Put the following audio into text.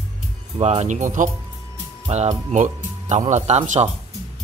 và những con thóc, và mỗi tổng là 8 sò.